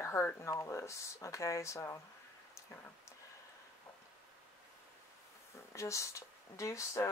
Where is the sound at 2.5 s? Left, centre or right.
Left.